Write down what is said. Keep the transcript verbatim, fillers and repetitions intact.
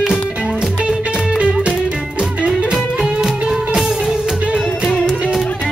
(no speech)